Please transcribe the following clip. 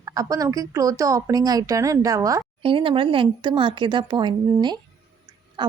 അപ്പോൾ നമുക്ക് cloth opening ആയിട്ടാണ് ഉണ്ടാവുക. ഇനി നമ്മൾ ലെങ്ത്ത് മാർക്ക് ചെയ്ത പോയിൻറ്റിന്.